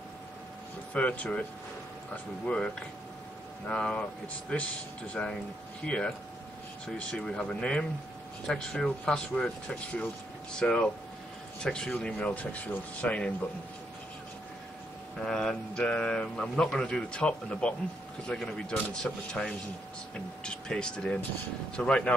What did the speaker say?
refer to it as we work. Now it's this design here. So you see we have a name, text field, password, text field, cell, text field, email, text field, sign in button. And I'm not going to do the top and the bottom because they're going to be done in separate times and just pasted in. So right now